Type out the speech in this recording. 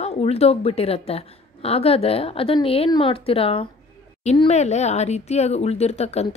ಉಳ್ದೋಗ್ಬಿಟ್ಟಿರತ್ತೆ. ಹಾಗಾದರೆ ಅದನ್ನು ಏನು ಮಾಡ್ತೀರಾ? ಇನ್ಮೇಲೆ ಆ ರೀತಿಯಾಗಿ ಉಳಿದಿರ್ತಕ್ಕಂಥ.